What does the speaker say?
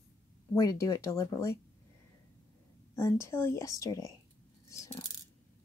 Way to do it deliberately. Until yesterday. So.